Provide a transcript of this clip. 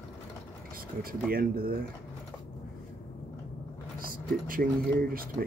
Just go to the end of the stitching here just to make